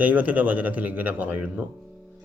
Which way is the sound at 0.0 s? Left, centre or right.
Right.